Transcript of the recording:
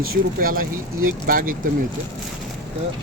80 रुपयाला ही एक बॅग इथं मिळते. तर.